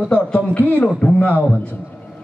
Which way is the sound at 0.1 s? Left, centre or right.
Left.